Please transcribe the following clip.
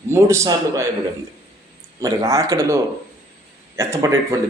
3 సార్లు వ్రాయబడి ఉంది. మరి రాకడలో ఎత్తబడేటువంటి